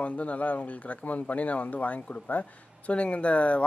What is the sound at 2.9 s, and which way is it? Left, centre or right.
Speech, left.